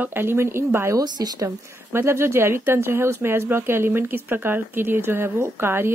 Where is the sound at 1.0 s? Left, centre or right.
Right.